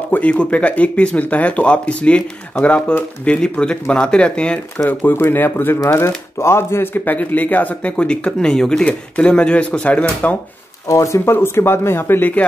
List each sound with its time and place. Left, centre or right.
0.1 s speech: left
4.8 s speech: left
5.9 s speech: left
10.9 s speech: left